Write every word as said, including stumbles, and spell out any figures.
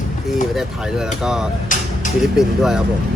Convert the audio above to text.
ที่ประเทศไทยด้วยแล้วก็ฟิลิปปินส์ด้วยครับผม